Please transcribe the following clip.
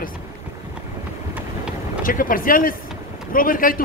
Cheque parciales. Robert Gaitu.